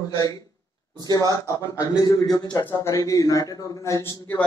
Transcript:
हो जाएगी। उसके बाद अपन अगले जो वीडियो में चर्चा करेंगे यूनाइटेड ऑर्गेनाइजेशन के बारे।